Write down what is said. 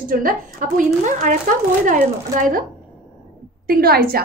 അപ്പോൾ ഇന്ന് അഴക്കാൻ പോയതായിരുന്നു, അതായത് തിങ്കളാഴ്ച.